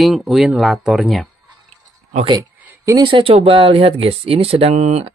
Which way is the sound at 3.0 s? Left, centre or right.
Right.